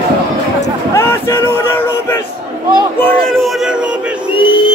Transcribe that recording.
I said, all the rubbish! What a load of rubbish!